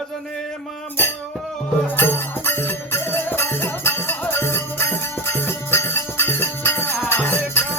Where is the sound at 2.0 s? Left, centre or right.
Left.